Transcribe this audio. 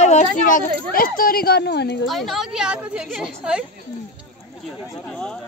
यस्तरी गर्नु भनेको। होइन, अघि आएको थियो कि है।